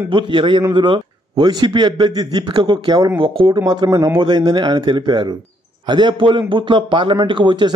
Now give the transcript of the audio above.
Booth 28లో YCP అభ్యర్థి దీపికకు కేవలం ఒక్క ఓటు మాత్రమే నమోదైందని ఆయన తెలిపారు. అదే పోలింగ్ బూత్లో పార్లమెంటుకు వచ్చేసరికి.